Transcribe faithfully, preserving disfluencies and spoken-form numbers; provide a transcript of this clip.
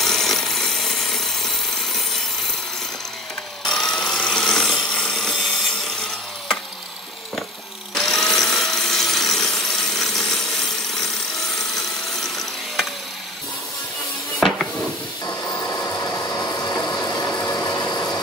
(no speech)